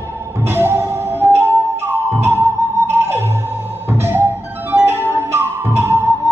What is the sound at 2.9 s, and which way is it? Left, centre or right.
Music, right.